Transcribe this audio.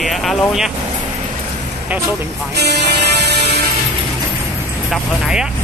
Alo nha, theo số điện thoại đọc hồi nãy á.